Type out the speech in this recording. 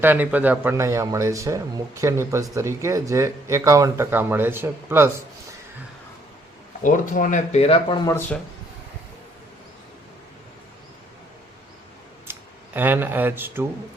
નિપજ આપણને અહીંયા મળે છે મુખ્ય નિપજ તરીકે, જે 51% મળે છે, પ્લસ ઓર્થો અને પેરા પણ મળશે. NH2.